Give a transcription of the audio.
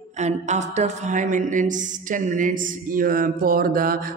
And after 5 minutes, 10 minutes, you pour the